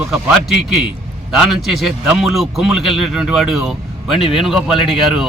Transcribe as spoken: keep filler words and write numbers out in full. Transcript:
ఒక పార్టీకి దానం చేసే దమ్ములు కొమ్ములు కలిగినటువంటి వాడు బండి వేణుగోపాల్ రెడ్డి గారు.